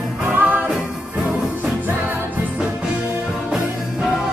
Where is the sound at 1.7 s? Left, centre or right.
Right.